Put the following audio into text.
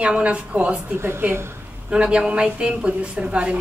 Nascosti perché non abbiamo mai tempo di osservare le